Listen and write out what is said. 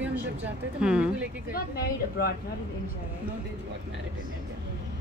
हम जब जाते थे, मम्मी को लेके गए। Got married abroad, not in India, right? No, they got married in India.